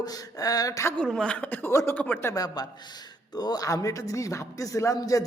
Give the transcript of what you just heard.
ঠাকুরমা, ওরকম একটা ব্যাপার। তো আমি একটা জিনিস ভাবতেছিলাম যে।